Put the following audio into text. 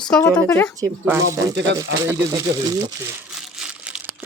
চলে যাচ্ছি বাসায়। টাকা আর এই যে দিতে হবে।